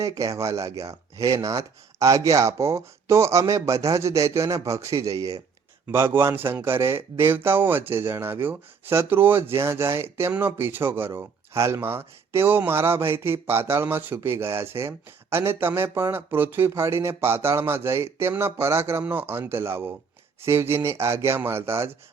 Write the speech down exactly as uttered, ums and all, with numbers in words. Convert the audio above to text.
કહેવા લાગ્યા, હે નાથ, આજ્ઞા આપો તો અમે બધા જ દૈત્યોને ભક્ષી જઈએ. ભગવાન શંકરે દેવતાઓ વચ્ચે જણાવ્યું, શત્રુઓ જ્યાં જાય તેમનો પીછો કરો. હાલમાં તેઓ મારા ભયથી પાતાળમાં છુપી ગયા છે અને તમે પણ પૃથ્વી ફાડીને પાતાળમાં જઈ તેમના પરાક્રમનો અંત લાવો. શિવજીની આજ્ઞા મળતા જ